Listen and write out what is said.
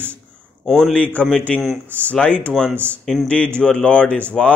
Only committing slight ones. Indeed, your Lord is vast.